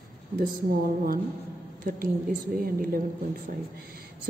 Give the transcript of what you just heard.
The small one, 13 this way and 11.5. So